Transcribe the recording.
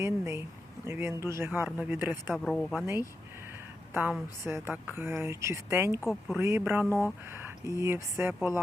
Він дуже гарно відреставрований. Там все так чистенько, прибрано і все.